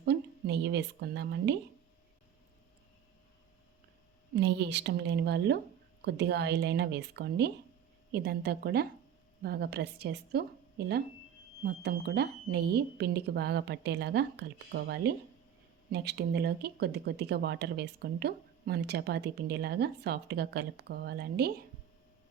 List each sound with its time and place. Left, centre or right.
0.0 s a woman's voice: right
4.4 s a woman's voice: right
11.6 s speech: right